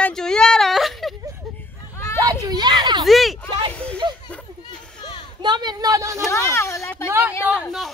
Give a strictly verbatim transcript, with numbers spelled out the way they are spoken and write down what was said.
Chanchullera. ¡Chanchullera! Sí. No, no, no, no, no. No, no, no.